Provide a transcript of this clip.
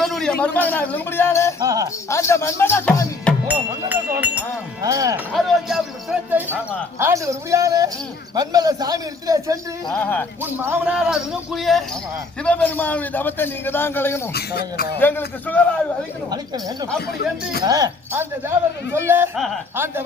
சிவனுடைய மருமகனாக விளங்க முடியாத அந்த மன்மத சுவாமி. ஓ, மன்மத சுவாமி. ஆரோக்கியாபுரி பட்டணத்தை ஆண்டு வர முடியாத மன்மத சாமி இடத்திலே சென்று உன் மாமனாராக விளங்கக்கூடிய சிவபெருமானுடைய தவத்தை நீங்க தான் கலையணும், எங்களுக்கு சுகவாழ்வு அளிக்கணும் அப்படி என்று அந்த தேவர்கள் சொல்ல அந்த.